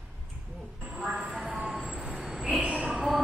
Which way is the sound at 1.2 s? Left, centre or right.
Centre.